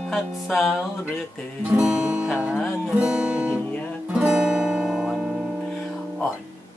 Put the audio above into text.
ฮักสาวเหลือเกินหาเงินเหียก่อน อ่อน